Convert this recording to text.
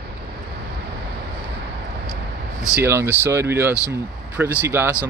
You can see along the side we do have some privacy glass on